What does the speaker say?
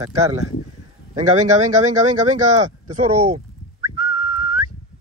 Sacarla. Venga, venga, venga, venga, venga, venga, tesoro.